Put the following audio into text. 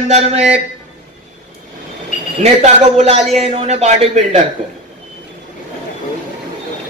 अंदर में एक नेता को बुला लिया इन्होंने, बॉडी बिल्डर को।